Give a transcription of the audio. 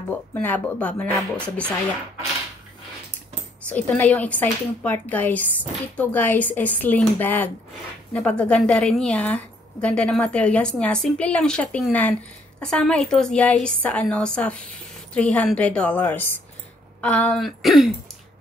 Manabo ba? Manabo sa Bisaya. So, ito na yung exciting part, guys. Ito, guys, is sling bag. Napakaganda rin niya. Ganda ng materials niya. Simple lang siya tingnan. Kasama ito, guys, sa $300.